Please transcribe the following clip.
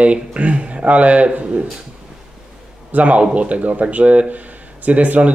Ale za mało było tego, także z jednej strony.